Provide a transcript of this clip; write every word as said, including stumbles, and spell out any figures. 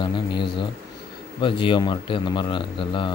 மீஷோ, இப்போ ஜியோ மார்ட்டு, அந்த மாதிரி இதெல்லாம்.